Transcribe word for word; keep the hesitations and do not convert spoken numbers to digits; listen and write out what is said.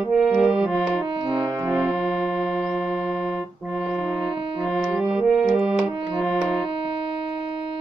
(no speech)